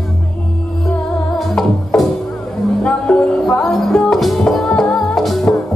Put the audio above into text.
Namun patuhilah.